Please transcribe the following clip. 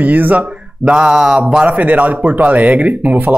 Juíza da Vara Federal de Porto Alegre, não vou falar.